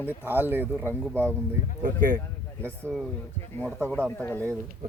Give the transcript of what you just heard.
తాళ్ళు లేదు, రంగు బాగుంది. ఓకే. ప్లస్ ముడత కూడా అంతగా లేదు.